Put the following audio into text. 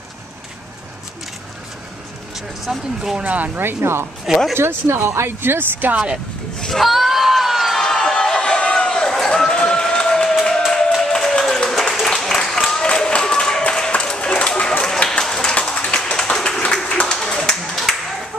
There's something going on right now. What? Just now. I just got it.